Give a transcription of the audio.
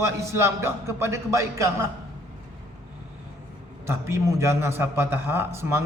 Islam dah kepada kebaikan lah. Tapi mu jangan sampai tahap semangat.